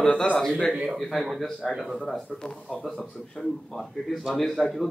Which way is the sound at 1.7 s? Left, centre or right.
Centre.